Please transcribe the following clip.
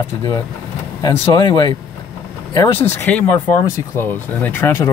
To do it. And so anyway, ever since Kmart Pharmacy closed and they transferred